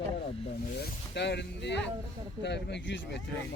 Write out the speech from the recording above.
Adlanır. Dərinliyi təqribən 100 metrə.